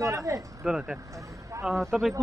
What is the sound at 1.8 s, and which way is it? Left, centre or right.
Speech, centre.